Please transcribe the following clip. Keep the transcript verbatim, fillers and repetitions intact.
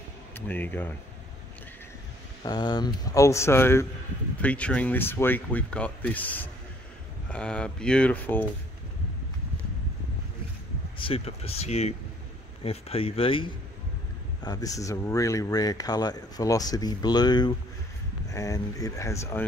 There you go. Um, also featuring this week, we've got this uh, beautiful Super Pursuit F P V. Uh, this is a really rare colour, Velocity Blue, and it has only